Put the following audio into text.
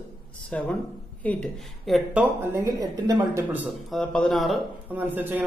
7 8, എട്ടോ അല്ലെങ്കിൽ എട്ടിന്റെ മൾട്ടിപ്പിൾസ്, അത് 16 അതനുസരിച്ച് ഇങ്ങനെ.